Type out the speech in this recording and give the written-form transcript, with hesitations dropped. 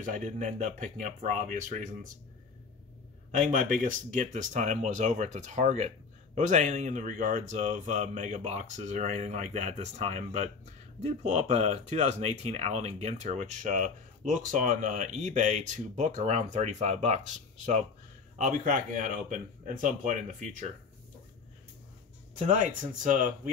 I didn't end up picking up for obvious reasons. I think my biggest get this time was over at the Target. There wasn't anything in the regards of Megaboxes or anything like that this time, but I did pull up a 2018 Allen and Ginter, which looks on eBay to book around 35 bucks. So I'll be cracking that open at some point in the future. Tonight, since we